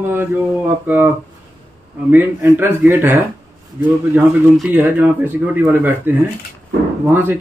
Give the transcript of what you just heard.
जो आपका main entrance gate है, जो जहाँ पे गुमटी है, जहाँ पे सिक्योरिटी वाले बैठते हैं, वहाँ से।